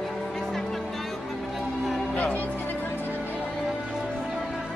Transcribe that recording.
No.